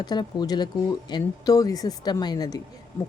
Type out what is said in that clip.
పూజలకు ఎంతో విశిష్టమైనది.